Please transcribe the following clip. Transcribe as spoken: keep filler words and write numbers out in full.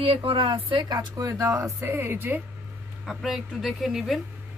দিয়ে করা আছে, কাজ করে দেওয়া আছে। এই যে আপনারা একটু দেখে নেবেন।